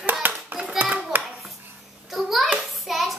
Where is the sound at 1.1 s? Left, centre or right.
Right.